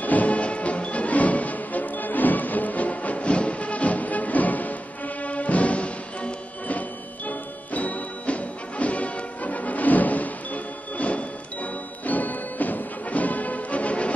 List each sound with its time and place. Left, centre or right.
0.0 s music: left